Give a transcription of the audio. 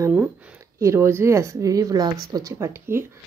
ఈరోజు ఎస్వివి వ్లాగ్స్కి వచ్చేపటికి.